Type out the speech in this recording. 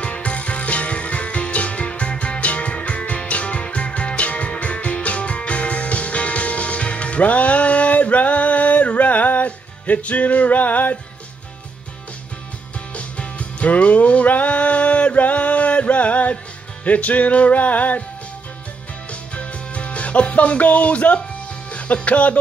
Ride, ride, ride, hitching a ride. Oh, ride, ride, ride, hitching a ride. A thumb goes up, a car